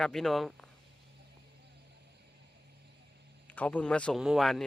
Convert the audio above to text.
ครับพี่น้อง เขาเพิ่งมาส่งเมื่อวานนี้